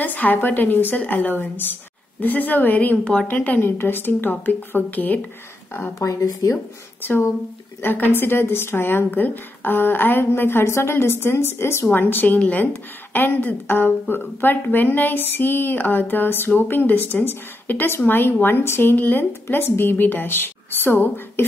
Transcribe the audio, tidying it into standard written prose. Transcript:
Is hypotenusal allowance. This is a very important and interesting topic for GATE point of view. So consider this triangle. My horizontal distance is one chain length, and but when I see the sloping distance, it is my one chain length plus BB dash. So if